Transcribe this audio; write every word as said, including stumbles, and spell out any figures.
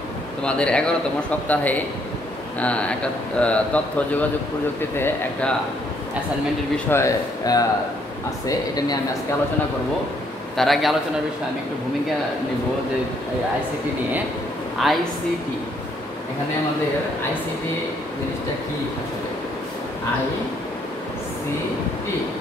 তোমাদের এগারোতম সপ্তাহে একটা তথ্য যোগাযোগ প্রযুক্তিতে একটা অ্যাসাইনমেন্টের বিষয় আছে, এটা নিয়ে আমি আজকে আলোচনা করব। তার আগে আলোচনার বিষয়ে আমি একটু ভূমিকা নেব যে আইসিটি নিয়ে। আইসিটি, এখানে আমাদের আইসিটি জিনিসটা কি আসলে? আইসিটি।